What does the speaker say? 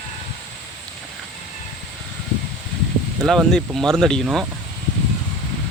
இதெல்லாம் வந்து இப்போ மருந்து அடிக்கணும்.